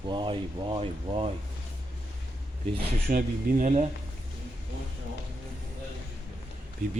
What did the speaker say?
Vay vay vay. Peki şuna bir bin hele. Bir.